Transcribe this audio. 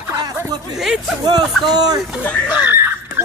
Ass whooping. Bitch. World star.